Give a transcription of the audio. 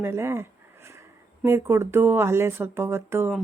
ಮೇಲೆ ನೀರು ಕುಡಿದು ಅಲ್ಲೇ ಸ್ವಲ್ಪ ಹೊತ್ತು.